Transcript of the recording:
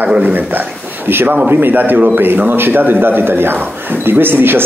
Agroalimentari. Dicevamo prima i dati europei, non ho citato il dato italiano. Di questi